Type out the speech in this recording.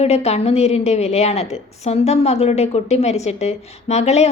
കണ്ണുനീരിന്റെ വിലയാണത്. സ്വന്തം മകളുടെ കുട്ടി മരിച്ചിട്ട് മകളെ.